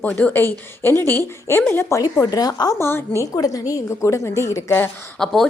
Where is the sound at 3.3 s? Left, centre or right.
Left.